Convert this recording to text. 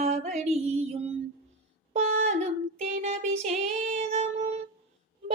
காவடியும் பாலும் தேனபிஷேகமும்.